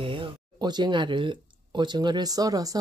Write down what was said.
오징어를 썰어서.